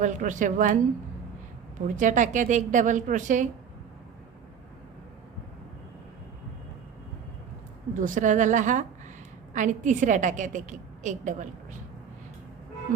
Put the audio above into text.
Double crochet 1, पुढच्या टाक्यात एक डबल क्रोशे, दुसरा झाला हा, आणि तिसऱ्या टाक्यात एक डबल क्रोशे.